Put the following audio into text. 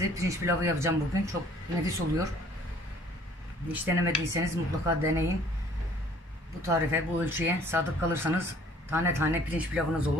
Pirinç pilavı yapacağım bugün. Çok nefis oluyor. Hiç denemediyseniz mutlaka deneyin. Bu tarife, bu ölçüye sadık kalırsanız tane tane pirinç pilavınız olur.